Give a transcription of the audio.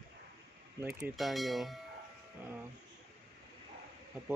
Nakita nyo,